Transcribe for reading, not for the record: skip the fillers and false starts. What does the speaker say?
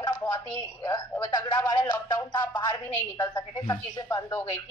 बहुत ही तगड़ा वाला लॉकडाउन था, बाहर भी नहीं निकल सकते थे, सब चीजें बंद हो गई थी।